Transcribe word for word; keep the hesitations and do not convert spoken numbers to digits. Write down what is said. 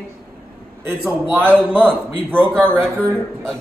It's a wild month. We broke our record.